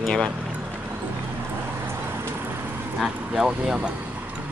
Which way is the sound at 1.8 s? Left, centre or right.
Right.